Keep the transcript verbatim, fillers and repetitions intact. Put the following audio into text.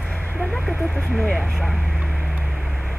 Dar dacă totuși nu e așa?